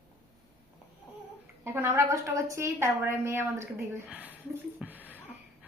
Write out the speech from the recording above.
এখন আমরা কষ্ট করছি, তারপরে মেয়ে আমাদেরকে দেখবে।